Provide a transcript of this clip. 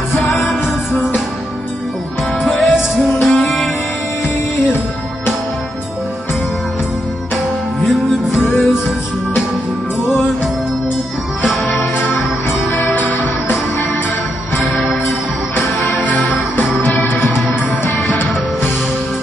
Trying to find a place to live in the presence of the Lord.